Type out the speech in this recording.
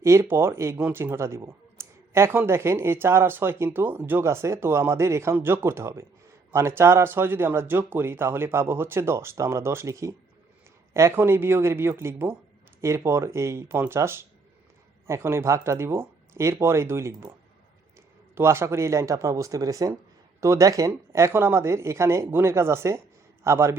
এরপর এই গুণ চিহ্নটা দিব। এখন দেখেন এই 4 আর 6 কিন্তু যোগ আছে, তো আমাদের এখান যোগ করতে হবে। মানে 4 আর 6 যদি আমরা যোগ করি তাহলে পাবো হচ্ছে 10, তো আমরা 10 লিখি। এখন এই বিয়োগের বিয়োগ লিখব, এরপর এই 50, এখন এই ভাগটা দিব, এরপর এই 2 লিখব। তো আশা করি এই লাইনটা আপনারা বুঝতে পেরেছেন। তো দেখেন এখন আমাদের এখানে গুণের কাজ আছে, আবার।